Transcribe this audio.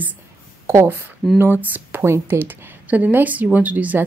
Curve, not pointed. So the next thing you want to do is that